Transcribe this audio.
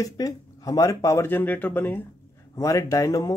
इस पे हमारे पावर जनरेटर बने हैं, हमारे डायनामो।